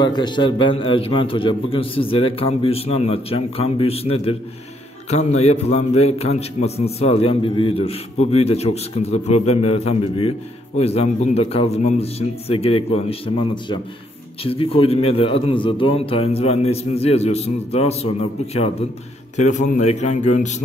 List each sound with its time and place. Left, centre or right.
0.0 s a man's voice: centre
14.4 s a man's voice: left